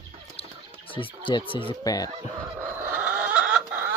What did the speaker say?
47 48.